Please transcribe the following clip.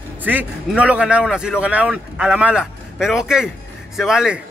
¿Sí? No lo ganaron así, lo ganaron a la mala. Pero ok, se vale.